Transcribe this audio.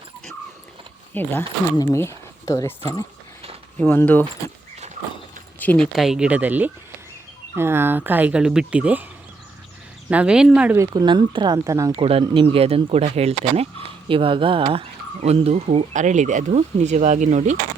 ಈಗ ನಾನು ನಿಮಗೆ ತೋರಿಸ್ತೇನೆ. ಈ ಒಂದು ಚೀನಿಕಾಯಿ ಗಿಡದಲ್ಲಿ ಕಾಯಿಗಳು ಬಿಟ್ಟಿದೆ. ನಾವೇನು ಮಾಡಬೇಕು ನಂತರ ಅಂತ ನಾನು ಕೂಡ ನಿಮಗೆ ಅದನ್ನು ಕೂಡ ಹೇಳ್ತೇನೆ. ಇವಾಗ ಒಂದು ಹೂ ಅರಳಿದೆ, ಅದು ನಿಜವಾಗಿ ನೋಡಿ.